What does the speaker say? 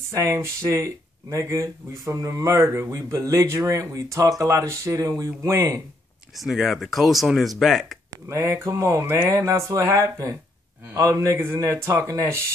Same shit, nigga. We from the murder. We belligerent. We talk a lot of shit and we win. This nigga had the coast on his back. Man, come on, man. That's what happened. All them niggas in there talking that shit.